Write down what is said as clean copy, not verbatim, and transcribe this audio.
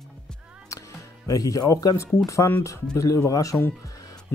Welche ich auch ganz gut fand, ein bisschen Überraschung.